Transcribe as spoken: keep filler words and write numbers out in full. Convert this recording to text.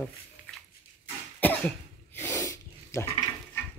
Đây.